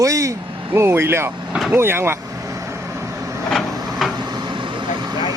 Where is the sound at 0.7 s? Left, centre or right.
Right.